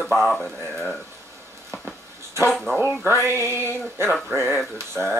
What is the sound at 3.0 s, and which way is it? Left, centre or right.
Music, right.